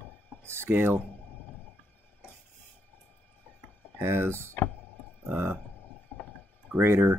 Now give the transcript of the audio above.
Scale has a greater.